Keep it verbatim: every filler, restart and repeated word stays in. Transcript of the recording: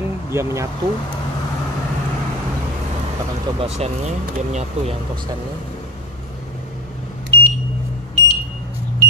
Dia menyatu. Kita akan coba sennya, dia menyatu ya untuk sennya.